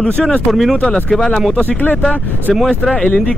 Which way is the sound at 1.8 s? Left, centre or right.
Left.